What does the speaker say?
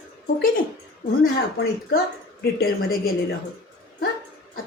हो की नाही? म्हणून हा आपण इतकं डिटेलमध्ये गेलेलो आहोत. हां. आता.